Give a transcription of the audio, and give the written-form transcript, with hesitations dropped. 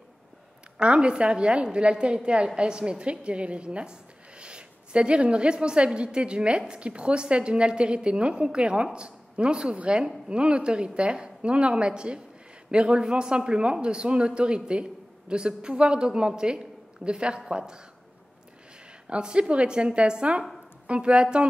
Humble et serviale de l'altérité asymétrique, dirait Lévinas, c'est-à-dire une responsabilité du maître qui procède d'une altérité non conquérante, non souveraine, non autoritaire, non normative, mais relevant simplement de son autorité, de ce pouvoir d'augmenter, de faire croître. Ainsi, pour Étienne Tassin, on peut attendre